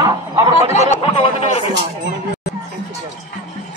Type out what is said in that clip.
அப்புறம் படிப்படியா கூட்டம் வந்துட்டே இருக்கு.